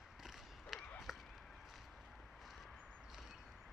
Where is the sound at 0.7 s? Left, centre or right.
Left.